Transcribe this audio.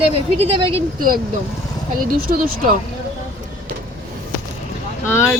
দেবে, ফিটি দেবে কিন্তু একদম, খালি দুষ্ট দুষ্ট। আর।